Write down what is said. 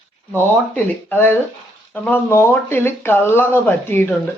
നോട്ടിൽ, അതായത് നമ്മളെ നോട്ടിൽ കളറ് പറ്റിയിട്ടുണ്ട്.